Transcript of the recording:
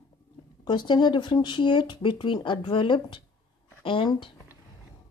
Question है, differentiate between a developed and